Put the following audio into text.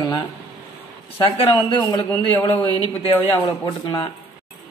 சர்க்கரை வந்து உங்களுக்கு வந்து எவ்வளோ இனிப்பு தேவையோ அவ்வளோ போட்டுக்கலாம்.